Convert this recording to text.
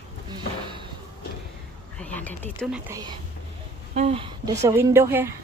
Ayan, nandito na tayo. Ah, there's a window here.